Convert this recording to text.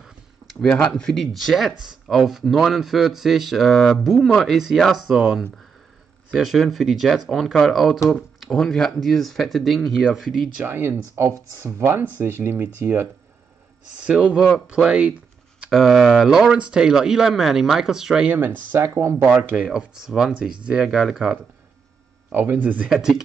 Wir hatten für die Jets auf 49 Boomer Esiason. Sehr schön für die Jets On-Card Auto. Und wir hatten dieses fette Ding hier für die Giants auf 20 limitiert. Silver Plate. Lawrence Taylor, Eli Manning, Michael Strahan und Saquon Barkley auf 20. Sehr geile Karte. Auch wenn sie sehr dick